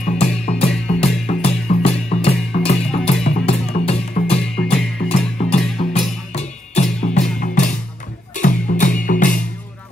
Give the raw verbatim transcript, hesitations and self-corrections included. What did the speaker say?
(no speech)